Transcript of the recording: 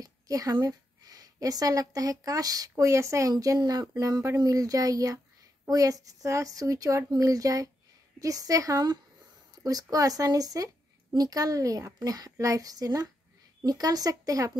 कि हमें ऐसा लगता है काश कोई ऐसा एंजल नंबर मिल जाए या कोई ऐसा स्विच वर्ड मिल जाए जिससे हम उसको आसानी से निकाल ले अपने लाइफ से ना, निकाल सकते हैं अपने।